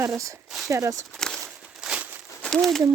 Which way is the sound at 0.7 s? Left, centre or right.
Right.